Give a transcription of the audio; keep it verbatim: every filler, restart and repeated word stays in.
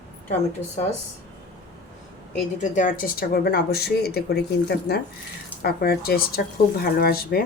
Tomato sauce, এই দুটো দেওয়ার চেষ্টা করবেন অবশ্যই, এতে করে কিন্তু আপনার পাকোড়ার টেস্টটা খুব ভালো আসবে।